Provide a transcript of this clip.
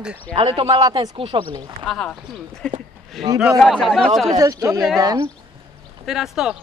Ale to mala ten skúšobný. Aha. Výborne. No, skús ešte jeden. Teraz to.